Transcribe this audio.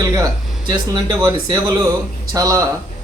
గా చేస్తుందంటే వారి సేవలు చాలా.